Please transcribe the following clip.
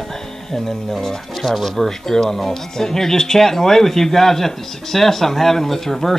And then they'll try reverse drilling all I'm sitting here just chatting away with you guys at the success I'm having with reverse.